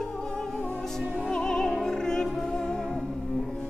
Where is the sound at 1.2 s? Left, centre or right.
Centre.